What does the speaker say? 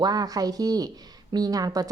ว่าใครที่มีงานประจ